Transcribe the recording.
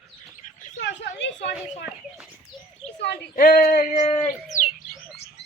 એ એ.